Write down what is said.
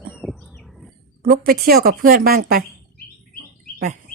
ลุกไปเที่ยวกับเพื่อนบ้างไป ไป